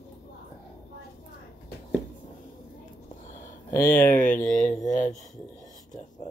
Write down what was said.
There it is. That's the stuff.